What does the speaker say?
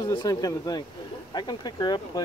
Is the same kind of thing. I can pick her up, play.